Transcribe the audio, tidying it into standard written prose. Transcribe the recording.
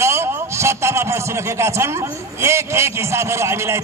सत्तामा बसिरहेका छन्। एक एक हिसाबहरू हामीलाई।